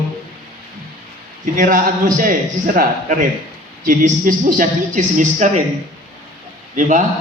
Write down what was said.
Siniraan mo siya eh, sisiraan ka rin. Chinismis mo siya, chichismis ka rin. Di ba?